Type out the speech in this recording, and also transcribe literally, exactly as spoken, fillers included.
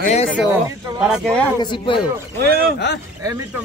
Eso, para que vean que sí puedo.